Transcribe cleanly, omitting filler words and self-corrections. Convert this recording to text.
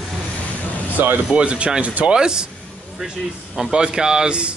So the boys have changed the tyres on both cars.